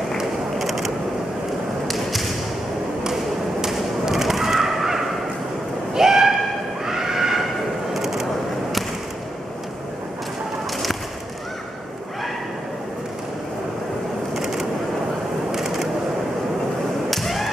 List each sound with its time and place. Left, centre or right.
0.6 s mechanisms: centre
1.9 s whip: centre
3.6 s thump: centre
5.9 s a sound: centre
6.9 s neigh: centre
7.9 s a sound: centre
14.3 s vehicle: centre
15.5 s a sound: centre
17.1 s whip: centre